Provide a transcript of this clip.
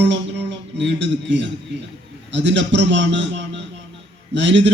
നീണ്ടു നിൽക്കുക. അതിന്റെ അപ്പുറമാണ് നയനിതിര.